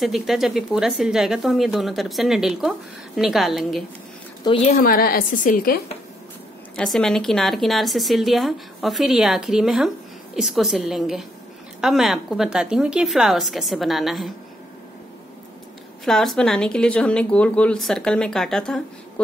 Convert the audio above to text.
दिखता है। जब ये पूरा सिल जाएगा तो हम ये दोनों तरफ से निडल को निकाल लेंगे। तो ये हमारा ऐसे सिल के, ऐसे मैंने किनार किनार से सिल दिया है और फिर ये आखिरी में हम इसको सिल लेंगे। अब मैं आपको बताती हूँ कि फ्लावर्स कैसे बनाना है। फ्लावर्स बनाने के लिए जो हमने गोल गोल सर्कल में काटा था,